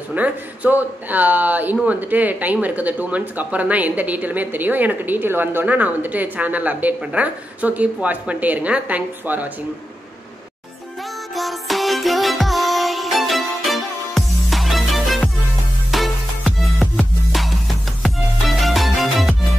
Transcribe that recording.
சொன்னேன். ஸோ இன்னும் வந்துட்டு டைம் இருக்குது, 2 மந்த்ஸ்க்கு அப்புறம் தான் எந்த டீட்டெயிலுமே தெரியும். எனக்கு டீட்டெயில் வந்தோன்னே நான் வந்துட்டு சேனலில் அப்டேட் பண்ணுறேன். So keep watch பண்ணிட்டே இருங்க. Thanks for வாட்சிங். Now I gotta say goodbye.